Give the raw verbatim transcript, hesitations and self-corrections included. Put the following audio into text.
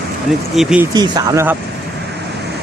อันนี้ อี พี ที่สามแล้วครับ